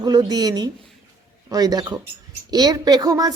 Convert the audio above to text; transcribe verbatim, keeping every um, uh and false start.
গুলো দিয়ে নিই। ওই দেখো, এর পেখম।